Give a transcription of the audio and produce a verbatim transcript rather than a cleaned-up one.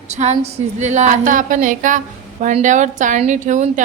छान शिजलेला आहे. आता आपण एका भांड्यावर चाळणी ठेवून त्या.